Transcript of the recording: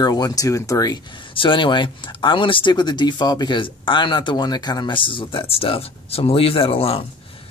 1, 2, and 3. So anyway, I'm going to stick with the default because I'm not the one that kind of messes with that stuff. So I'm going to leave that alone.